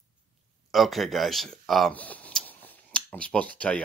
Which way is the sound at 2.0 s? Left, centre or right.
Left.